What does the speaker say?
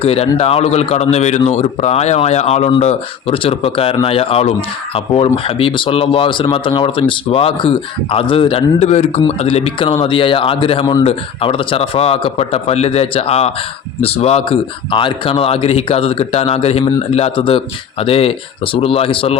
രണ്ടാളുകൾ കടന്നു വരുന്നു. ഒരു പ്രായമായ ആളുണ്ട്, ഒരു ചെറുപ്പക്കാരനായ ആളും. അപ്പോൾ ഹബീബ് സല്ലല്ലാഹു അലൈഹി വസല്ലം തങ്ങൾ അവിടുത്തെ മിസ്വാക്ക് അത് രണ്ടുപേർക്കും അത് ലഭിക്കണമെന്ന് അതിയായ ആഗ്രഹമുണ്ട്. അവിടുത്തെ ചറഫാക്കപ്പെട്ട പല്ല് തേച്ച ആ മിസ്വാക്ക് ആർക്കാണത് ആഗ്രഹിക്കാത്തത്, കിട്ടാൻ ആഗ്രഹമില്ലാത്തത്? അതേ റസൂലുള്ളാഹി.